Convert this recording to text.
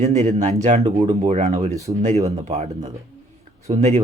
ഇരുന്നിരുന്ന് അഞ്ചാണ്ട് കൂടുമ്പോഴാണ് ഒരു സുന്ദരി വന്ന് പാടുന്നത്. സുന്ദരി.